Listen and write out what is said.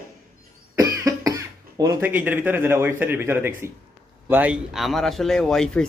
অনু থেকে এটার ভিতরে যেটা ওয়েবসাইটের ভিতরে দেখছি। ভাই আমার আসলে ওয়াইফাই।